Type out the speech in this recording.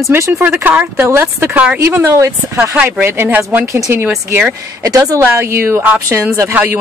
Transmission for the car that lets the car, even though it's a hybrid and has one continuous gear, it does allow you options of how you